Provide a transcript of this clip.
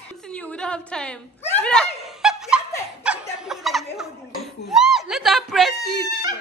Continue, we don't have time. Let her press it.